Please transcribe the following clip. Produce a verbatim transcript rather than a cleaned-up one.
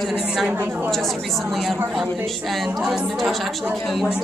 I mean, I'm just recently out of college, and uh, Natasha actually came and